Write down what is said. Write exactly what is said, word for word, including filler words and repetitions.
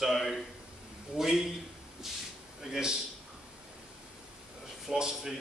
So we, I guess, philosophy.